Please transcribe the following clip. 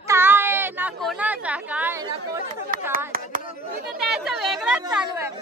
काय ना कोणाचा काय ना कोणाचा काय, तिथे त्याचं वेगळंच चालू आहे.